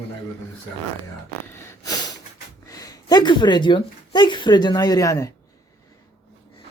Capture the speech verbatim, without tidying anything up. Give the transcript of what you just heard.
Amına kodum sana ya. Ne küfür ediyorsun? Ne küfür ediyorsun, hayır yani?